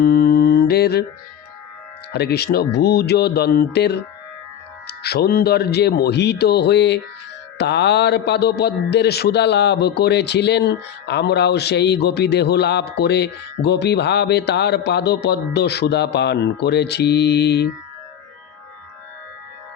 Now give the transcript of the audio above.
হরে কৃষ্ণ, ভুজদন্তের সৌন্দর্যে মোহিত হয়ে তার পাদপদ্মের সুধা লাভ করেছিলেন। আমরাও সেই গোপীদেহ লাভ করে গোপীভাবে তার পাদপদ্ম সুধা পান করেছি।